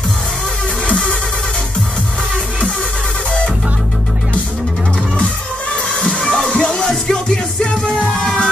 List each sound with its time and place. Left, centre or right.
0.8 s music: left
5.9 s music: centre